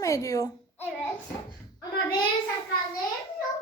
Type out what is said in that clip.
Mı ediyor? Evet. Ama benim sakallarım yok.